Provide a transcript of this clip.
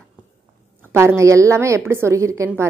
பாருங்கள், எல்லாமே எப்படி சொருகிருக்கேன்னு பாருங்கள்.